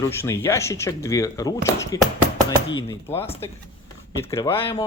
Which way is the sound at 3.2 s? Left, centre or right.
Centre.